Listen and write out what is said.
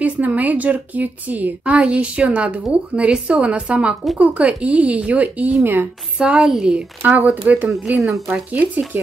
Написано Major Cutie. А еще на двух нарисована сама куколка и ее имя — Салли. А вот в этом длинном пакетике